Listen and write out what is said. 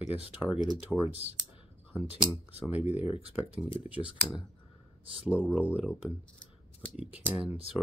I guess, targeted towards hunting, so maybe they're expecting you to just kind of slow roll it open. But you can sort